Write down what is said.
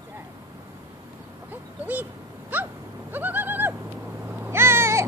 Okay, go weave. Go! Go, go, go, go, go! Yay!